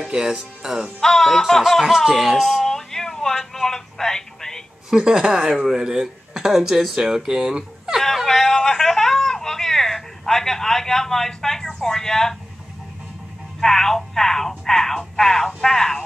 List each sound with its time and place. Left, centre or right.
0.0 s speech: centre
1.0 s speech: centre
2.0 s speech: centre
2.6 s a sound: centre
4.8 s a woman's voice: centre
8.3 s a sound: centre
13.6 s speech: centre